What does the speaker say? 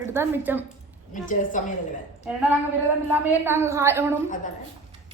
தான் மிச்சம். மிச்ச சமையல் வேறு. ஏன்னா நாங்கள் விரதம் இல்லாமே நாங்கள் காயணும். அதானே.